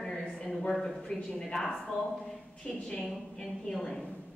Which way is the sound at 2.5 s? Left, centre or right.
Left.